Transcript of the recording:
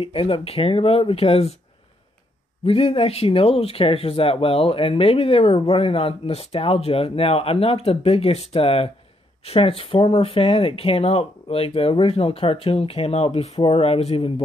end up caring about because we didn't actually know those characters that well, and maybe they were running on nostalgia. Now, I'm not the biggest Transformer fan. It came out, like, the original cartoon came out before I was even